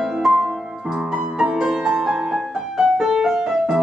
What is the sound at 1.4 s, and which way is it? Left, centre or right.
Music, centre.